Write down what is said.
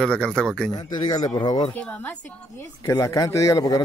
La canasta oaxaqueña. Cante, dígale, por favor. Que mamá se Que la cante, dígale, porque no.